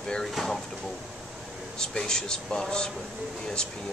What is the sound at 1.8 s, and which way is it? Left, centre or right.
Speech, centre.